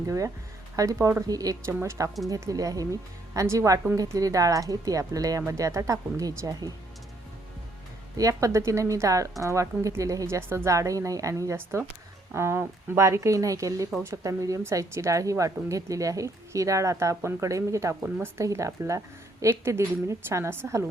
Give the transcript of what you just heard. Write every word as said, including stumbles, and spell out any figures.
घेऊया. हळदी पावडर ही एक चम्मच टाकून घेतलेली आहे मी आणि जी वाटून घेतलेली डाळ आहे ती आपल्याला यामध्ये आता टाकून घ्यायची आहे. तर या पद्धतीने मी डाळ वाटून घेतलेली आहे. जास्त जाडही नाही आणि जास्त बारीकही नाही केलेली. पाहू शकता, मीडियम साईजची डाळ ही वाटून घेतलेली आहे. ही डाळ आता आपण कढईमध्ये टाकून मस्त हिला आपल्याला एक ते दीड मिनिट छान असं हलवून.